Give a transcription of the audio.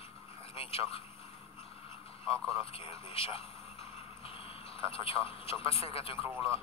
Ez mind csak akarat kérdése. Tehát, hogyha csak beszélgetünk róla,